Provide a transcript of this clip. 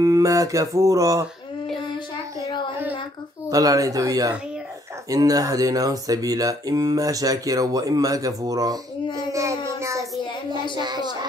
كفورا. إما شاكرا وإما كفورا. طلع علي وياه. إنا هديناه السبيل إما شاكرا وإما كفورا. إنا هديناه السبيل إما شاكرا.